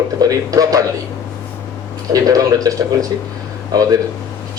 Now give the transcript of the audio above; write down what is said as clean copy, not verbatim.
করতে পারি প্রপারলি, সেইভাবে আমরা চেষ্টা করেছি। আমাদের।